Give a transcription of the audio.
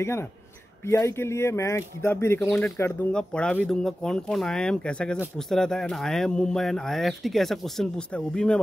ठीक है ना। पीआई के लिए मैं किताब भी रिकमेंडेड कर दूंगा, पढ़ा भी दूंगा, कौन कौन आईआईएम कैसा कैसा पूछता रहता है, and IIM Mumbai and IIFT कैसा क्वेश्चन पूछता है वो भी मैं।